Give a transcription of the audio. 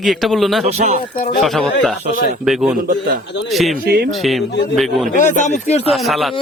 কি একটা বললো না? শসা ভর্তা, বেগুন, শিম, শিম, বেগুন আর সালাদ।